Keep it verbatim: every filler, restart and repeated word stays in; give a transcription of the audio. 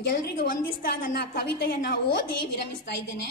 ಎಲ್ರಿಗೂ ವಂದಿಸ್ತಾ ನನ್ನ ಕವಿತೆಯನ್ನ ಓದಿ ವಿರಮಿಸ್ತಾ ಇದ್ದೇನೆ.